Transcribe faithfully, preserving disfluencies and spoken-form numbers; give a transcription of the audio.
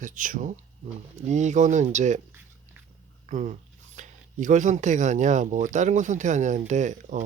대충 음, 이거는 이제 음, 이걸 선택하냐 뭐 다른 걸 선택하냐인데 어,